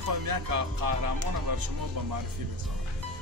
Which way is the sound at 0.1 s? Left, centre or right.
Right.